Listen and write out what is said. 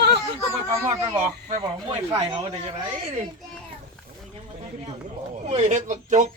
มวยปลามอดไปบอกมวยไข่เขาได้ยังไงนี่ มวยเฮ็ดบักจก